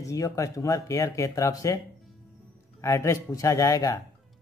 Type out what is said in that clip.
जियो customer care के तरफ से एड्रेस पूछा जाएगा।